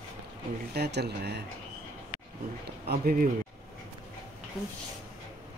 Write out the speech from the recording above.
उल्टा चल रहा है, उल्टा अभी भी उल्टा।